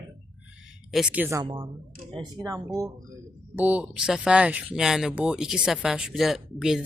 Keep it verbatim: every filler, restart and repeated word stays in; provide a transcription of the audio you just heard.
Eski zamanı. Eskiden bu bu sefer, yani bu iki sefer bir de yedi.